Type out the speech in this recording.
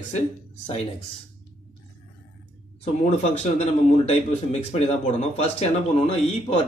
Sin x. So மூணு function வந்து நம்ம மூணு டைப் மிக்ஸ் பண்ணி தான் போடணும். ஃபர்ஸ்ட் என்ன பண்ணணும்னா, இ பவர்